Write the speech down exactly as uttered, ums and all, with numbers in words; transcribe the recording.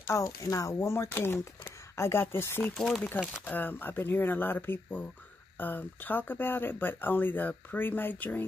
Oh, and uh, one more thing. I got this C four because um, I've been hearing a lot of people um, talk about it, but only the pre-made drink.